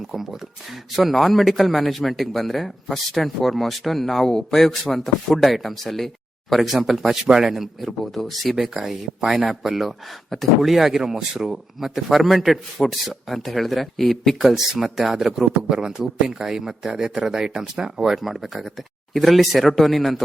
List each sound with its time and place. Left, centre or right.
0.1 s a man's voice: centre
4.9 s a man's voice: centre
7.3 s speech: centre
8.0 s a man's voice: centre
8.8 s a man's voice: centre
14.4 s speech: centre
18.1 s a man's voice: centre